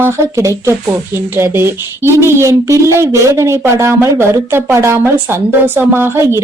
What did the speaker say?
கிடைக்கப் போகின்றது. இனி என் பிள்ளை வேதனைப்படாமல் வருத்தப்படாமல் சந்தோஷமாக.